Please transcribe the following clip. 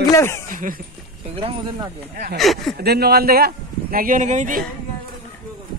ଦେନ ନଗାନ ଦେଖା, ନାଗିବନି କେମିତି?